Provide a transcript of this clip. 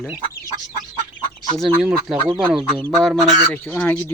Kızım yumurtla, kurban olduğum, bağırmana gerek yok. Aha gidiyor.